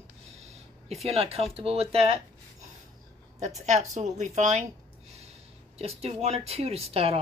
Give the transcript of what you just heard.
If you're not comfortable with that, that's absolutely fine. Just do one or two to start off.